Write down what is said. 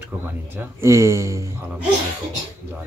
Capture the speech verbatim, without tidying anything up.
भनिन्छ। ए। फलाम।